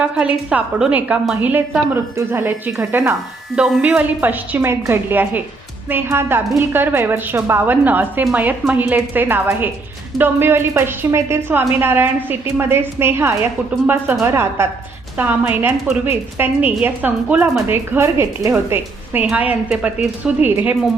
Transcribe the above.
खाली सापडून एका महिलेचा मृत्यू झाल्याची घटना डोंबिवली पश्चिमेत घडली आहे. स्नेहा दाभिलकर, वयवर्ष 52 असे मयत महिलेचे नाव आहे. डोंबिवली पश्चिमेतील स्वामीनारायण सिटीमध्ये स्नेहा या कुटुंबासह राहतात. 6 महिन्यांपूर्वीच त्यांनी या संकुलामध्ये घर घेतले होते. स्नेहा यांचे पती सुधीर हे